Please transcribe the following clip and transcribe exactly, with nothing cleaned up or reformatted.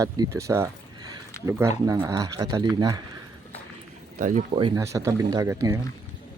At dito sa lugar ng ah, Catalina. Tayo po ay nasa tabing dagat ngayon.